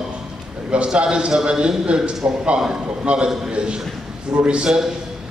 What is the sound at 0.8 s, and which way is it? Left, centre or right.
A man's voice, right.